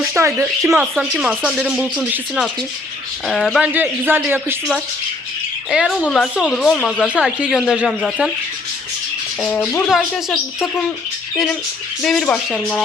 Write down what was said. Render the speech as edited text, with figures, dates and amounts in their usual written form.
Boştaydı. Kime atsam kime atsam dedim, Bulut'un dişisini atayım. Bence güzel de yakıştılar. Eğer olurlarsa olur, olmazlarsa erkeği göndereceğim zaten. Burada arkadaşlar bu takım benim demirbaşlarımdan.